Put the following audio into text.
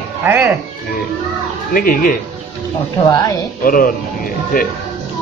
Ayo. Nggih. Niki nggih. Padha wae. Urun nggih. Sik.